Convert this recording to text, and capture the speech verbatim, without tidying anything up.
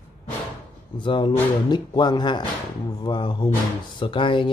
Giao lưu là Nick Quang Hạ và Hùng Sky anh em.